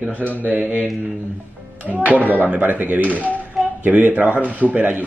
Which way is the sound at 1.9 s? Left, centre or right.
Right.